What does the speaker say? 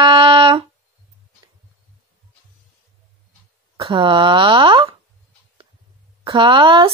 ख। ख।